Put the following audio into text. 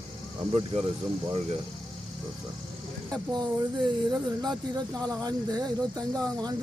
அம்பேத்கரிசம் வாழ்க. இப்பொழுது 2024 ஆண்டு 25ஆம் ஆண்டு.